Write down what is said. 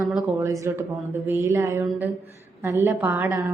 നമ്മൾ കോളേജിലോട്ട് പോകുന്നത്. വെയിലായതുകൊണ്ട് നല്ല പാടാണ്.